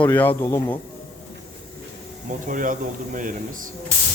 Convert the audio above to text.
Motor yağı dolu mu? Motor yağı doldurma yerimiz.